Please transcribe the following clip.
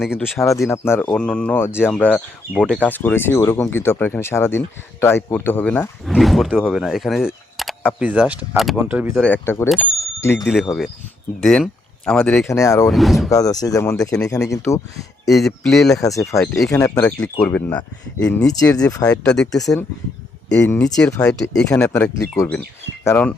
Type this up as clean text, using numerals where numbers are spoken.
কিন্তু সারাদিন আপনার অন্য অন্য যে আমরা বোটে কাজ করেছি ওরকম কিন্তু আপনার এখানে সারাদিন টাইপ করতে হবে না, ক্লিক করতে হবে না। এখানে আপনি জাস্ট 8 ঘন্টার ভিতরে একটা করে ক্লিক দিলে হবে। দেন আমাদের এখানে আরও অনেক কিছু কাজ আছে, যেমন দেখেন এখানে কিন্তু এই যে প্লে লেখা আছে ফাইট, এখানে আপনারা ক্লিক করবেন না। এই নিচের যে ফাইটটা দেখতেছেন, এই নিচের ফাইট এখানে আপনারা ক্লিক করবেন, কারণ।